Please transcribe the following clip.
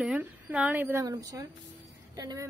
நானே இப்போ தான் கண்டுபிடிச்சேன். ரெண்டுமே.